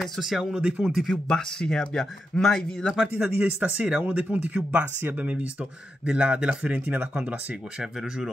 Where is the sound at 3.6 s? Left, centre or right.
Right.